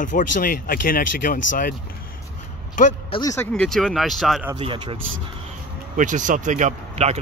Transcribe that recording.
Unfortunately, I can't actually go inside, but at least I can get you a nice shot of the entrance, which is something I'm not going